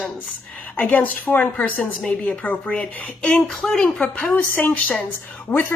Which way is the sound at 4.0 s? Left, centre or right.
Left.